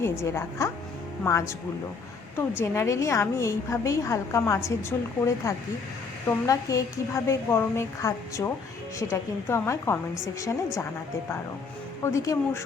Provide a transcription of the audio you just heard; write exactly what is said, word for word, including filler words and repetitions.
ভেজে রাখা মাছগুলো। তো জেনারেলি আমি এইভাবেই হালকা মাছের ঝোল করে থাকি। তোমরা কে কীভাবে গরমে খাচ্ছ সেটা কিন্তু আমায় কমেন্ট সেকশানে জানাতে পারো। ওদিকে।